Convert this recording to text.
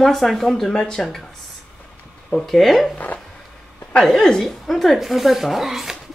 Moins 50 de matière grasse. Ok. Allez, vas-y, on t'attend.